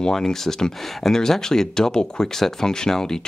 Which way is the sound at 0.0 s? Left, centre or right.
Centre.